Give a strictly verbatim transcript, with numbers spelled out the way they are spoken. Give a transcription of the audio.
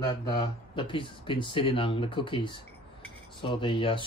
That uh, the piece has been sitting on the cookies, so the uh,